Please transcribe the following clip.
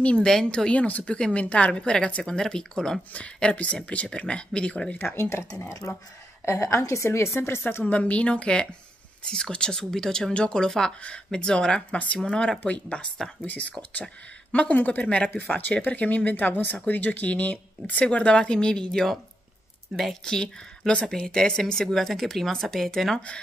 Mi invento, io non so più che inventarmi. Poi ragazzi, quando era piccolo era più semplice per me, vi dico la verità, intrattenerlo. Anche se lui è sempre stato un bambino che si scoccia subito, cioè un gioco lo fa mezz'ora, massimo un'ora, poi basta, lui si scoccia. Ma comunque per me era più facile perché mi inventavo un sacco di giochini. Se guardavate i miei video vecchi, lo sapete, se mi seguivate anche prima sapete, no?